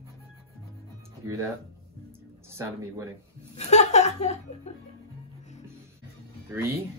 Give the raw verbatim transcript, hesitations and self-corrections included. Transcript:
You hear that? It's the sound of me winning. Three,